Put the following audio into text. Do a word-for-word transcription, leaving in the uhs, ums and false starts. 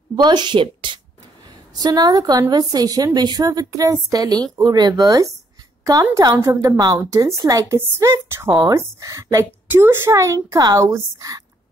Worshipped. So now the conversation, Vishwamitra is telling, O rivers, come down from the mountains like a swift horse, like two shining cows.